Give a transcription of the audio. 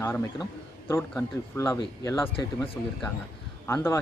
ஆரம்பிக்கணும். Throat country ஃபுல்லாகவே எல்லா ஸ்டேட்டுமே சொல்லியிருக்காங்க. அந்த.